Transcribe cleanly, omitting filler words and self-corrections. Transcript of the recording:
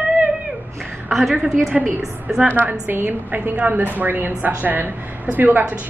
150 attendees. Is that not insane? I think on this morning session, because people got to choose.